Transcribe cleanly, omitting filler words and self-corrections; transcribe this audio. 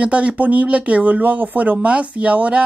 Está disponible, que luego fueron más y ahora